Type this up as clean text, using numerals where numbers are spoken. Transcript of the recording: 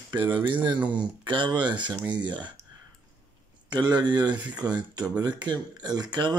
Pero viene en un carro de semillas. ¿Qué es lo que quiero decir con esto? Pero es que el carro